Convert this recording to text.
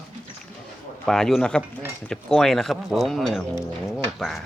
ป่าอยู่นะครับ จะก้อยนะครับ ผมเนี่ยโอ้โหป่า